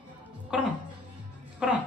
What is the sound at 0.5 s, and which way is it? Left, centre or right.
Speech, centre.